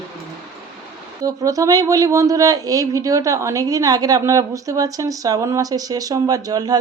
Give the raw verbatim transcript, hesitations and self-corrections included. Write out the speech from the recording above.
তো প্রথমেই বলি বন্ধুরা, এই ভিডিওটা অনেক দিন আগের, আপনারা বুঝতে পারছেন শ্রাবণ মাসের শেষ সোমবার জল ঢাল।